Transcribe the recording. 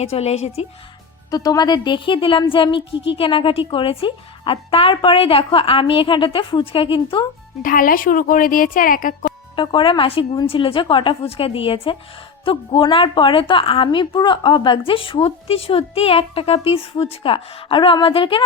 চলে এসেছি। তো তোমাদের দেখিয়ে দিলাম যে আমি কি কি কেনাকাটি করেছি। আর তারপরে দেখো আমি এখানটাতে ফুচকা কিন্তু ঢালা শুরু করে দিয়েছি, আর এক এক করে মাসি গুনছিল যে কটা ফুচকা দিয়েছে। তো গোনার পরে তো আমি পুরো অবাক যে সত্যি সত্যি 1 টাকা পিস ফুচকা। আরও আমাদেরকে না।